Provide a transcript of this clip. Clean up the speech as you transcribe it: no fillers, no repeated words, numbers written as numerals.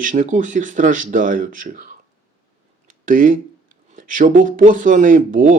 Помічнику всіх страждаючих. Ти, що був посланий Богом,